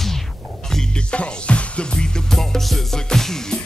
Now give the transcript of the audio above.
Paid the cost to be the boss as a kid.